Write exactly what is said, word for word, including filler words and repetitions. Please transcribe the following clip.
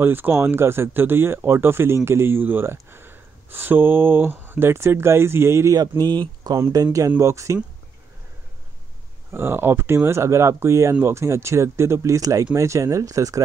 और इसको ऑन कर सकते हो। तो ये ऑटो फिलिंग के लिए यूज़ हो रहा है। So that's it guys, यही रही अपनी कॉम्पटन की अनबॉक्सिंग ऑप्टिमस। अगर आपको ये अनबॉक्सिंग अच्छी लगती है तो please like my channel, subscribe.